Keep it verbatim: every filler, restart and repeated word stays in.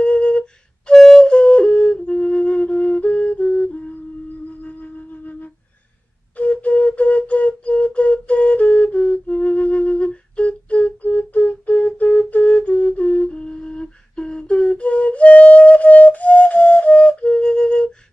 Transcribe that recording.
(no speech)